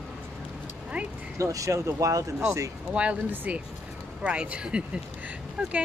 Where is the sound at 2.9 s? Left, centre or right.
Right.